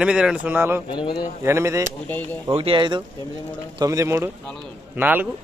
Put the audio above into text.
8 2 0 8 1 5 93 4.